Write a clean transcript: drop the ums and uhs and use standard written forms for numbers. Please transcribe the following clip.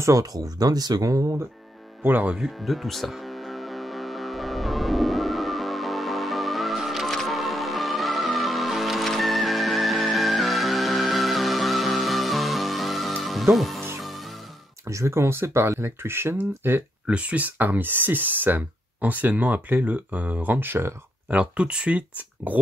On se retrouve dans 10 secondes pour la revue de tout ça. Donc, je vais commencer par l'Electrician et le Swiss Army 6, anciennement appelé le Rancher. Alors tout de suite, gros